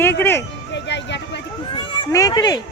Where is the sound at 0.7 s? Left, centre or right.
Left.